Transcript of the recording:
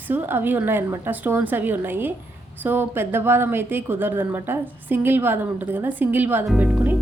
అవి ఉన్నాయన్నమాట, స్టోన్స్ అవి ఉన్నాయి. సో పెద్ద పాదం అయితే కుదరదు అనమాట. సింగిల్ పాదం ఉంటుంది కదా, సింగిల్ పాదం పెట్టుకుని.